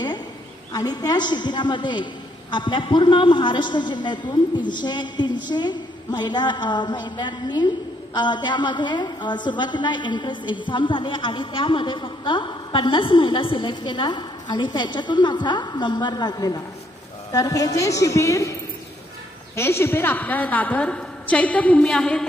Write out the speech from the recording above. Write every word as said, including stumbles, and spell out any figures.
आणि त्या शिबिरामध्ये आपल्या पूर्ण महाराष्ट्र जिल्ह्यातून तीनशे तीनशे महिला अ, महिलांनी अ, त्यामध्ये अ, सुरुवातीला एंट्रन्स एक्झाम झाले आणि त्यामध्ये फक्त पन्नास महिला सिलेक्ट केला आणि त्याच्यातून माझा नंबर लागलेला. तर हे जे शिबिर हे शिबिर आपल्या दादर चैत्यभूमी आहे.